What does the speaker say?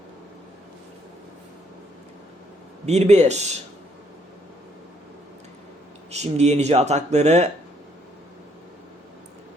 1-1. Şimdi Yenice atakları.